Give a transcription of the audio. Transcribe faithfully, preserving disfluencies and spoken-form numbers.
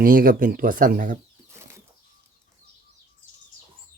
นี้ก็เป็นตัวสั้นนะครับ